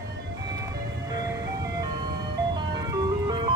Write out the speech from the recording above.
(no speech)